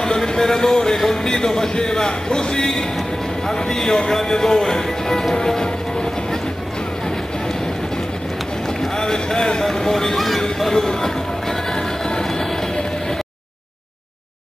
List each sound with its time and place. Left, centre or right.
0.0 s music: centre
1.2 s a man's voice: centre
5.3 s music: centre
8.8 s speech: centre
10.7 s music: centre